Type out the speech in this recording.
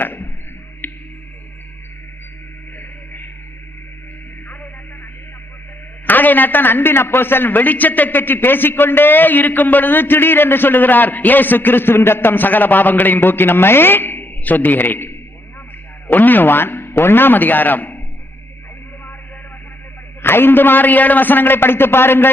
ஆகையினால் தான் அன்பின் அப்போஸ்தலன் வெளிச்சத்தை பற்றி பேசிக்கொண்டே இருக்கும் பொழுது திடீரென்று சொல்லுகிறார், இயேசு கிறிஸ்துவின் ரத்தம் சகல பாவங்களையும் போக்கி நம்மை சுத்திகரிக்கும். 1 யோவான் 1ஆம் அதிகாரம் 5, 6, 7 வசனங்களை படித்து பாருங்கள்.